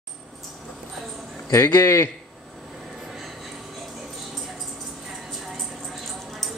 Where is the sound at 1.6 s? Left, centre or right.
Left.